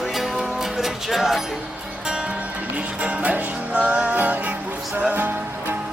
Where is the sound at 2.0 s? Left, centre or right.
Centre.